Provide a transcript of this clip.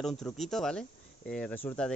Un truquito, ¿vale? Resulta de